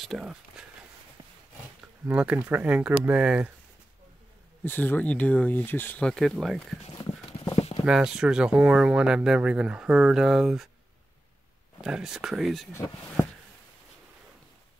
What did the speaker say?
Stuff. I'm looking for Anchor Bay. This is what you do. You just look at like Masters of Horror, one I've never even heard of. That is crazy.